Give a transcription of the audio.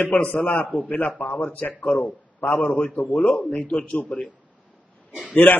પણ સલાહ આપો, પેલા પાવર ચેક કરો, પાવર હોય તો બોલો, નહીં તો ચૂપ રહો.